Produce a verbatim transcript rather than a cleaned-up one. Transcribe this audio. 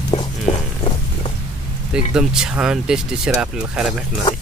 हम्म. तर एकदम छान टेस्टी शिरा आपल्याला खायला भेटणार आहे.